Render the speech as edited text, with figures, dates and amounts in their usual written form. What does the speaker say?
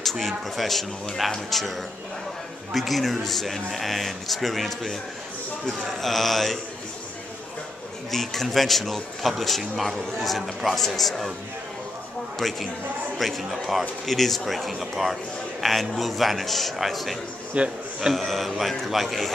Between professional and amateur, beginners and experienced, the conventional publishing model is in the process of breaking apart. It is breaking apart and will vanish, I think. Yeah. Like a.